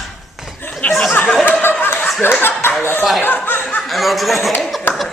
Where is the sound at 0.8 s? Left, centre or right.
Left.